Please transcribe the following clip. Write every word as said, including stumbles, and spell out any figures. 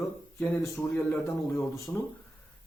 Geneli Suriyelilerden oluyor ordusunun.